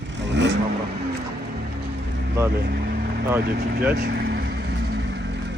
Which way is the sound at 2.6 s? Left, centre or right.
Right.